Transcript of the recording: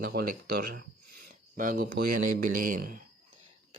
Na kolektor bago po yan ay bilhin.